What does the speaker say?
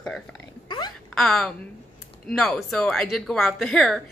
Clarifying. No, so I did go out there.